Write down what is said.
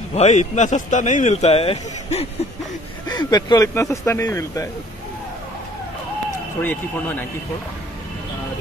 भाई, इतना सस्ता नहीं मिलता है पेट्रोल, इतना सस्ता नहीं मिलता है। চৰি, 84 নহয়, 94।